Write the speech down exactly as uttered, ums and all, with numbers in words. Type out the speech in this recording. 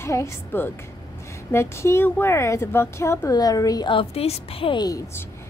Textbook. The keyword vocabulary of this page.